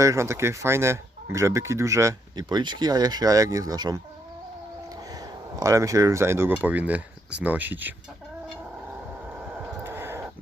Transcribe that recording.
Już mam takie fajne grzebyki duże i policzki, a jeszcze jajek nie znoszą. Ale myślę, że już za niedługo powinny znosić.